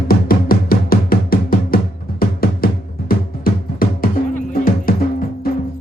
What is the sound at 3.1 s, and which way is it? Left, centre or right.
Drum, left.